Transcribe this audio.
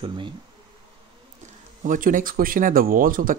में। बच्चों next question है, the walls of the